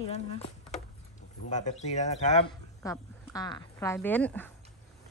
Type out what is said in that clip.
แล้วนะคะ ถึงบาร์เป๊ปซี่แล้วนะครับ กับ พลายเบนซ์